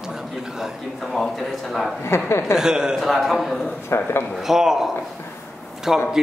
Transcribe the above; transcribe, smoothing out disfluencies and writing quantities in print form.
กินสมองจะได้ฉลาด ฉลาดเท่าหมู ฉลาดเท่าหมู พ่อ ชอบกิน